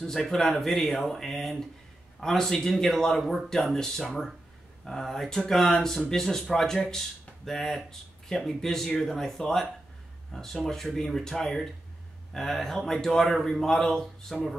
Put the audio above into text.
Since I put on a video, and honestly didn't get a lot of work done this summer. I took on some business projects that kept me busier than I thought. So much for being retired. Helped my daughter remodel some of her